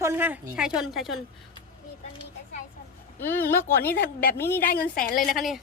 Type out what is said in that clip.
ชนค่ะชายชนชายชน มีตอนนี้ก็ใช้ชน เมื่อก่อนนี่ถ้าแบบนี้นี่ได้เงินแสนเลยนะคะเนี่ย